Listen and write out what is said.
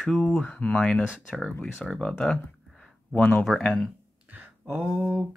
2 minus, terribly sorry about that, 1 over n.